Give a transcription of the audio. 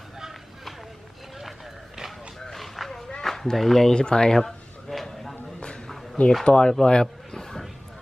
ได้ใหญ่ชิบหายครับ นี่ก็ต่อเรียบร้อยครับ